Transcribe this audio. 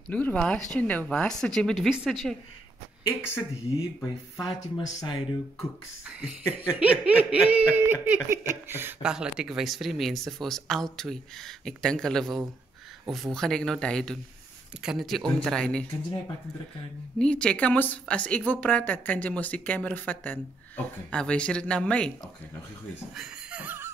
Noor, waar is jy nou? Waar sit jy? Met wie sit jy? Ek sit hier by Fatima Sydow Cooks. Wag, laat ek wys vir die mense vir ons albei. Ek dink hulle wil, of hoe gaan ek nou daai doen? Ek kan dit nie omdraai nie. Kan jy net button druk nie? Nee, jy kan mos, as ek wil praat, dan kan jy mos die kamera vat dan. Okay. Ah, wys jy dit na my? Okay, nou gee goeie.